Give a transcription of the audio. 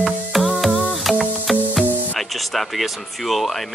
I just stopped to get some fuel. I